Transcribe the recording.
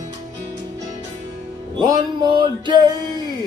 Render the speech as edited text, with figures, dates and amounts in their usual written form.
One more day.